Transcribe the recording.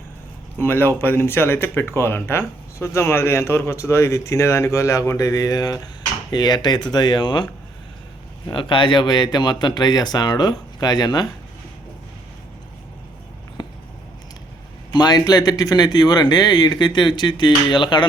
మళ్ళీ ఒక 10 నిమిషాలు అయితే పెట్టుకోవాలంట. చూద్దాం అది ఎంతవరకు వస్తుందో, ఇది తినేదానికో లేకుంటే ఇది ఎట్ట అవుతుందో ఏమో. కాజాబాయ్ అయితే మొత్తం ట్రై చేస్తున్నాడు కాజాన్న. మా ఇంట్లో అయితే టిఫిన్ అయితే ఇవ్వరండి. వీడికైతే వచ్చి ఎలకాడ.